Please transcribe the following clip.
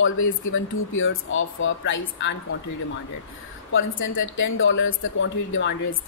Always given two pairs of price and quantity demanded. For instance, at $10, the quantity demanded is